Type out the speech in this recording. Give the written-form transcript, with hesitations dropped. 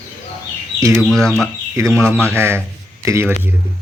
இது மூலமாக தெரிய வருகிறது.